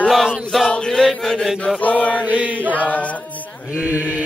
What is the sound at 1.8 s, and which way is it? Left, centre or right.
Mantra, left.